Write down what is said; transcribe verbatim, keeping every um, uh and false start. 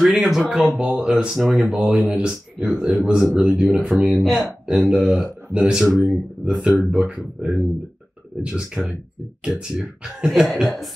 Reading a book called Ball, uh, Snowing in Bali, and I just it, it wasn't really doing it for me. And Yeah. and uh, then I started reading the third book, and it just kind of gets you. Yeah, it does.